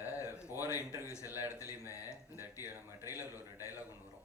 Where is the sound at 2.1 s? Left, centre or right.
Left.